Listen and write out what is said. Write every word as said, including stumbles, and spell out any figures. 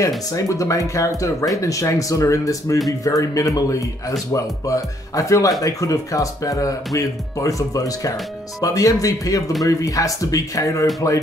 Again, same with the main character, Raiden and Shang Tsung are in this movie very minimally as well, but I feel like they could have cast better with both of those characters. But the M V P of the movie has to be Kano, played